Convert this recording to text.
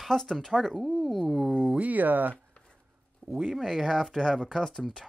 Custom target. Ooh, we may have to have a custom